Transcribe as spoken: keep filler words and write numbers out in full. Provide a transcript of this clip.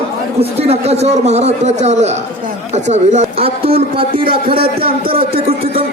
कुस्ती नकाशावर महाराष्ट्राच्या आलं असा विला अतुल पाटील आखाड्यात आंतरराष्ट्रीय कुस्ती.